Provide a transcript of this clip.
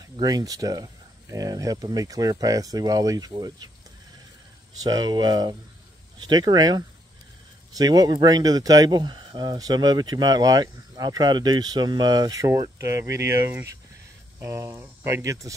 green stuff and helping me clear paths through all these woods. So stick around, see what we bring to the table. Some of it you might like. I'll try to do some short videos if I can get the